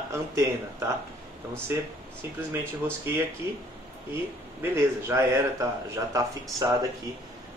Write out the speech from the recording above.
Antena, tá? Então você simplesmente rosqueia aqui e beleza, já era, tá, já tá fixada aqui.